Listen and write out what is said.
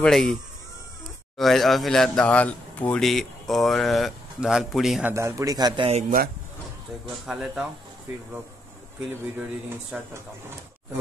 पड़ेगी। तो और फिलहाल दाल पूड़ी और दाल पूड़ी, हाँ दाल पूड़ी खाते हैं एक बार, तो एक बार खा लेता हूँ, फिर video editing start करता हूँ। तो।